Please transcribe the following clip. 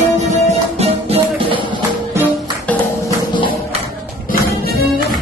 (no speech)